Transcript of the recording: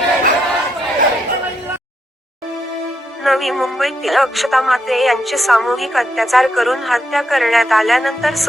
नवी मुंबईतील अक्षता म्हात्रे यांची सामूहिक अत्याचार करून हत्या करण्यात आल्यानंतर.